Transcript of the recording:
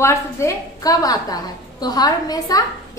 Birthday कब आता है? तो हर हमेशा।